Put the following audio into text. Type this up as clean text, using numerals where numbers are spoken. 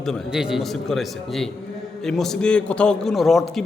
জি। মসজিদ করাইছে। জি। এই মসজিদে কোথাও কোনো রড কি?